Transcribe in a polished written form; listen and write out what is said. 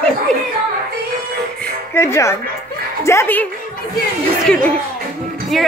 Good job. Debbie! Just kidding. You're